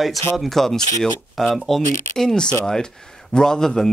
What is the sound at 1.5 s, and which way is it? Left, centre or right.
Speech, centre.